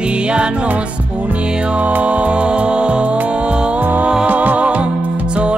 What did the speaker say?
Día nos unió.